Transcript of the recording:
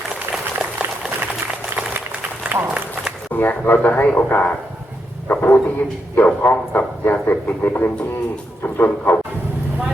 ค่ะ ตรงเนี้ยเราจะให้โอกาส กับผู้ที่เกี่ยวข้องกับยาเสพติดในพื้นที่ชุมชนเขา